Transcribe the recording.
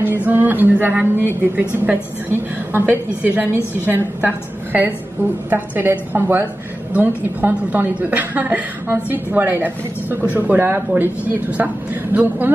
Maison, il nous a ramené des petites pâtisseries. En fait, il sait jamais si j'aime tarte fraise ou tartelette framboise, donc il prend tout le temps les deux. Ensuite, voilà, il a pris des petits trucs au chocolat pour les filles et tout ça. Donc on